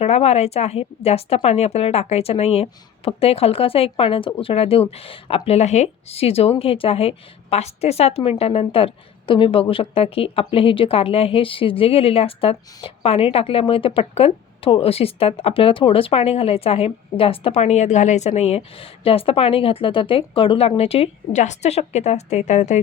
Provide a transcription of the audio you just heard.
मारायचा आहे. जास्त पाणी आपल्याला टाकायचं नाही आहे, फक्त एक हलकासा एक पाण्याचा उचडा देऊन आपल्याला हे शिजवून घ्यायचं आहे. 5 ते 7 मिनिटांनंतर तुम्ही बघू शकता की आपले हे जे कारले आहे हे शिजले गेलेले असतात. पाणी टाकल्यामुळे ते पटकन शिजतात. आपल्याला थोडंच पाणी घालायचं आहे, जास्त पाणी यात घालायचं नाही आहे. जास्त पाणी घातलं तर ते कडू लागण्याची जास्त शक्यता असते. त्यानंतर.